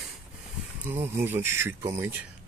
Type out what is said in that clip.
Ну, нужно чуть-чуть помыть.